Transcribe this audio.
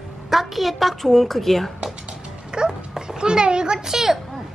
깎기에 딱 좋은 크기야. 근데 이거.